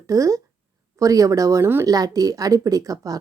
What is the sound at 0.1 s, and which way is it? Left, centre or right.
Speech, right.